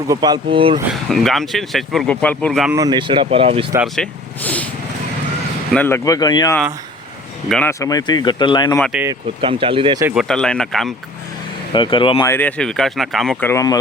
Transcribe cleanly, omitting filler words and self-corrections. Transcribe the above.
ગોપાલપુર ગામ છે ને, સૈજપુર ગોપાલપુર ગામનો નેસડાપરા વિસ્તાર છે ને લગભગ અહીંયા ઘણા સમયથી ગટર લાઈન માટે ખોદકામ ચાલી રહ્યા છે. ગટર લાઈનના કામ કરવામાં આવી રહ્યા છે, વિકાસના કામો કરવામાં.